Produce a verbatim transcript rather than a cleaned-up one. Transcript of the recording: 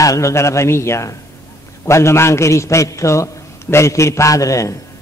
Dalla famiglia, quando manca il rispetto verso il padre.